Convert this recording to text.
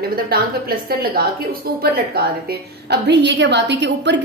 मतलब टांग पे प्लास्टर लगा के उसको ऊपर लटका देते हैं। अब भाई ये क्या बात है कि ऊपर।